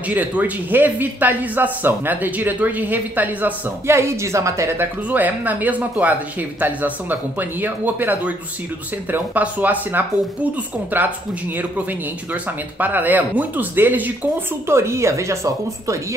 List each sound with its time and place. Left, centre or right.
0.1 s speech: right
3.9 s speech: right
5.1 s speech: right
12.3 s speech: right
14.7 s speech: right